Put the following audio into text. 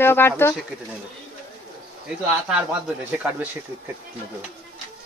কাটতো। সে কেটে নেবে। এই তো তার বাঁধবে না, সে কাটবে, সে কেটে নেবে।